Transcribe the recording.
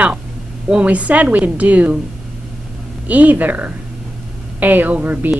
When we said we could do either A over B